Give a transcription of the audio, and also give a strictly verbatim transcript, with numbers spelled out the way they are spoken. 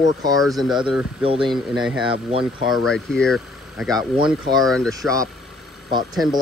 Four cars in the other building, and I have one car right here. I got one car in the shop about ten blocks.